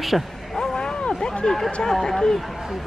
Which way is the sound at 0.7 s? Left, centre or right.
Left.